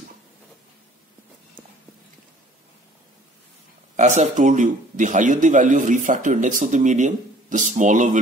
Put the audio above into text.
As I've told you, the higher the value of refractive index of the medium, the smaller will